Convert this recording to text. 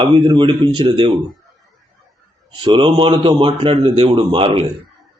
దావీదును విడిపించిన దేవుడు, సొలొమోనుతో మాట్లాడిన దేవుడు మారలేదు.